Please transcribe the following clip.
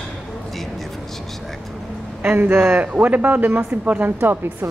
Deep differences, actually. And what about the most important topics of